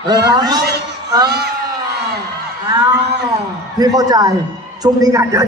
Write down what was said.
เออ เออ เอา พี่เข้าใจช่วงนี้งานเยอะ。